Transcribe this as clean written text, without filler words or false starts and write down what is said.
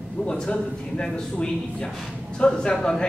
如果车子停在个树荫底下，车子晒不到太。